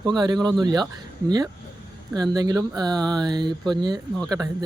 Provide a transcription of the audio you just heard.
കാര്യങ്ങളൊന്നുമില്ല. ഇനി എന്തെങ്കിലും ഇപ്പോൾ ഇനി നോക്കട്ടെ.